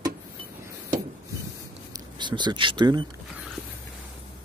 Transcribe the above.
84.